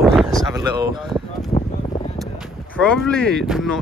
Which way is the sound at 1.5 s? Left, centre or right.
Centre.